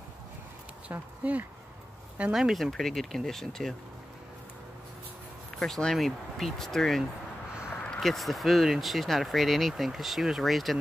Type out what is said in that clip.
So, yeah. And Lammie's in pretty good condition, too. Of course, Lammie beats through and gets the food, and she's not afraid of anything because she was raised in